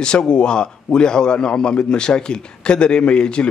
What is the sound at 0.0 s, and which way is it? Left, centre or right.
A man's voice, left.